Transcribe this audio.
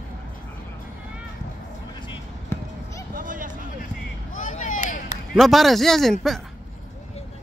No pares, Yasin.